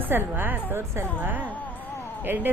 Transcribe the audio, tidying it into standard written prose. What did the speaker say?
ತೋರ್ಸಲ್ವಾ? ತೋರ್ಸಲ್ವಾ? ಎರಡನೇ.